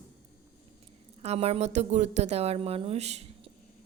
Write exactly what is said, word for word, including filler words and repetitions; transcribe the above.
আমার মতো গুরুত্ব দেওয়ার মানুষ।